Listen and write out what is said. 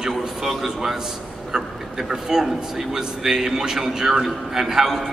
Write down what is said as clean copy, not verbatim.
Your focus was the performance. It was the emotional journey and how